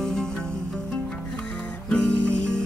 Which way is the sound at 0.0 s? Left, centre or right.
Centre.